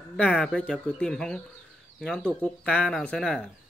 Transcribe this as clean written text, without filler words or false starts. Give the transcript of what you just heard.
dag peb cov kwv tij Hmoob nyob ntuj qub qab no xwb na.